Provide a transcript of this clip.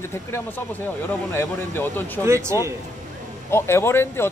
이제 댓글에 한번 써보세요. 여러분은 에버랜드에 어떤 추억이 있고, 에버랜드에.